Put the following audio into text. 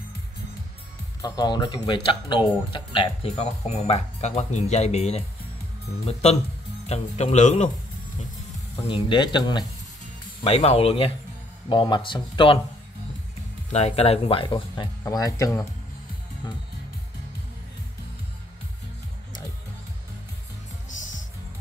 Con nói chung về chất đồ, chất đẹp thì các bác không cần bàn. Các bác nhìn dây bị này mới tinh trong lưỡng luôn. Bác nhìn đế chân này, bảy màu luôn nha, bò mạch xăng tròn. Đây cái đây cũng vậy các bác này, các bác hai chân không. Đấy.